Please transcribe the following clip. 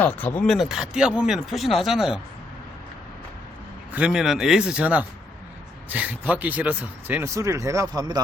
가보면은 다 띄어보면은 표시 나잖아요. 그러면은 AS 전화 받기 싫어서 저희는 수리를 해가 팝니다.